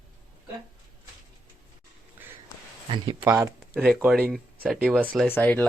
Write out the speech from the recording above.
आणि पार्थ रेकॉर्डिंगसाठी बसलाय साईडला.